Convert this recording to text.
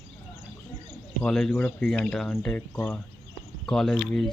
College కూడా free అంట. అంటే కాలేజ్ ఫీజు.